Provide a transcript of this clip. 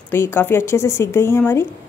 तो ये काफ़ी अच्छे से सीख गई है हमारी।